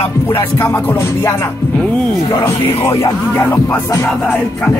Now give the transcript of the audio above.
Pura escama colombiana. Yo lo digo y aquí ya no pasa nada. El calero.